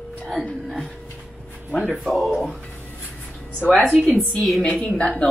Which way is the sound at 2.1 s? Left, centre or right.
Centre.